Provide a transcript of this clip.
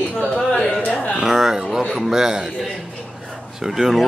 All right, welcome back. So we're doing a